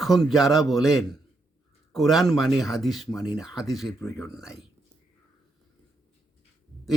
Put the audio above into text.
এখন যারা বলেন কোরআন মানে হাদিস মানি না, হাদিসের প্রয়োজন নাই।